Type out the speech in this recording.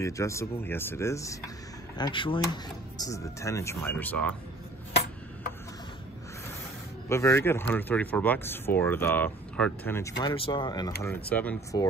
Adjustable, yes it is, actually. This is the 10-inch miter saw. But very good, 134 bucks for the Hart 10-inch miter saw and 107 for